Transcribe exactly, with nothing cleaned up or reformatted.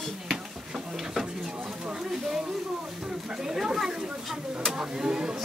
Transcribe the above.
우리 내리고 또 내려가는 거 타는 거야.